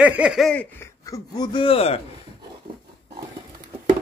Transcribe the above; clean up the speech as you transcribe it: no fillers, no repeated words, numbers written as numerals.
Куда?